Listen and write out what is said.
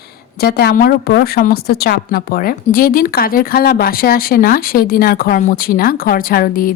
যাতে আমার উপর সমস্ত চাপ না পড়ে। যেদিন কাজের খালা বাসায় আসে না সেই দিন আর ঘর মুছি না, ঘর ঝাড়ু দিয়ে।